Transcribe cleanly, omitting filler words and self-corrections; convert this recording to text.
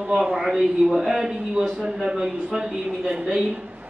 الله عليه وآله وسلم يصلي من الليل.